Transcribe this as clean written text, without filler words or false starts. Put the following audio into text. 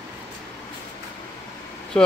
So